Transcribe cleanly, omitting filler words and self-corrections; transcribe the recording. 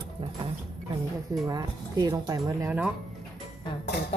นะคะ อันนี้ก็คือว่าเทลงไปหมดแล้วเนาะ ตัว